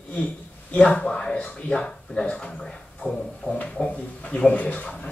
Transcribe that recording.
이학과에, 이학 분야에 속하는 거예요. 이공계에 속하는 거예요.